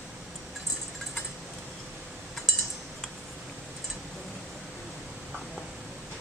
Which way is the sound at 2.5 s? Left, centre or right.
Centre.